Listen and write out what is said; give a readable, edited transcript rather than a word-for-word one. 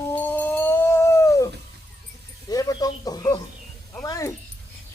เตะมาตรงตัวเอาไหม